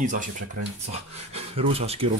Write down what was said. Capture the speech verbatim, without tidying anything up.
Się przekręca. Ruszasz kierownicę.